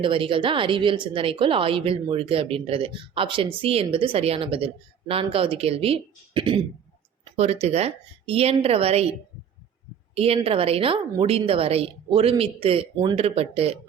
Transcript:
வரிகள் தான் அறிவியல் சிந்தனைக்குள் ஆய்வில் மூழ்கு அப்படின்றது. ஆப்ஷன் சி என்பது சரியான பதில். நான்காவது கேள்வி, பொறுத்துக. இயன்றவரை, இயன்றவரைனா முடிந்தவரை, ஒருமித்து ஒன்றுபட்டு.